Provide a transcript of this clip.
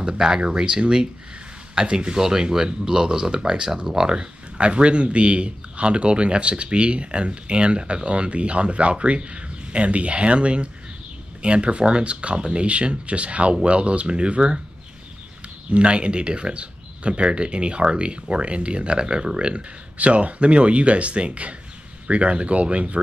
The Bagger Racing League, I think the Goldwing would blow those other bikes out of the water. I've ridden the Honda Goldwing F6B and I've owned the Honda Valkyrie, and the handling and performance combination, just how well those maneuver, night and day difference compared to any Harley or Indian that I've ever ridden. So let me know what you guys think regarding the Goldwing.